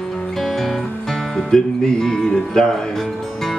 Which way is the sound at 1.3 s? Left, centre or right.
Centre.